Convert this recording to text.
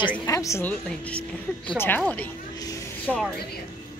Just absolutely just brutality. Sorry.